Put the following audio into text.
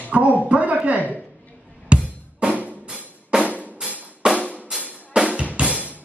Called Powderkeg.